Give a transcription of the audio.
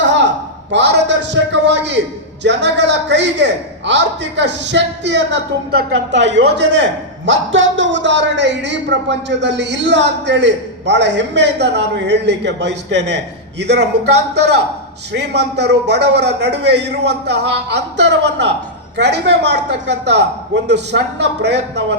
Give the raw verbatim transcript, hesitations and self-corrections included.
ಪಾರದರ್ಶಕವಾಗಿ ಜನಗಳ ಕೈಗೆ ಆರ್ಥಿಕ ಶಕ್ತಿಯನ್ನ ತುಂಬತಕ್ಕಂಥ ಯೋಜನೆ ಮತ್ತೊಂದು ಉದಾಹರಣೆ ಇಡೀ ಪ್ರಪಂಚದಲ್ಲಿ ಇಲ್ಲ ಅಂತೇಳಿ ಬಹಳ ಹೆಮ್ಮೆಯಿಂದ ನಾನು ಹೇಳಲಿಕ್ಕೆ ಬಯಸ್ತೇನೆ. ಇದರ ಮುಖಾಂತರ ಶ್ರೀಮಂತರು ಬಡವರ ನಡುವೆ ಇರುವಂತಹ ಅಂತರವನ್ನ ಕಡಿಮೆ ಮಾಡ್ತಕ್ಕಂಥ ಒಂದು ಸಣ್ಣ ಪ್ರಯತ್ನವನ್ನು.